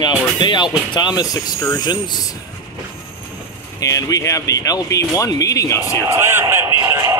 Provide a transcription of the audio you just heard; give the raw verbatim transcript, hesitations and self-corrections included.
Our day out with Thomas Excursions, and we have the L B one meeting us here today.